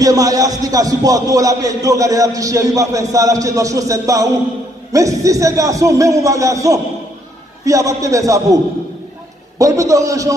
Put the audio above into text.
Mayas, li ka sipòte w, l ap ede w, gade l ap di cheri pa fè sa, l achte lòt chosèt ba ou. Men si se gason, menm ou pa gason, fi a p ap kenbe sa pou ou. Bon, l pito ranje.